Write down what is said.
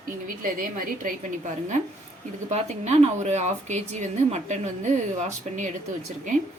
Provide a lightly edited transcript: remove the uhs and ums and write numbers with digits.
நீங்கள் வீட்டில் இதே மாதிரி ட்ரை பண்ணி பாருங்கள். இதுக்கு பார்த்தீங்கன்னா நான் ஒரு 1/2 kg வந்து மட்டன் வந்து வாஷ் பண்ணி எடுத்து வச்சுருக்கேன்.